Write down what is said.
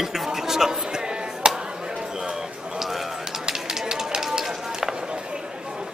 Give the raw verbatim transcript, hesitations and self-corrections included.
Geschafft. So, Mann.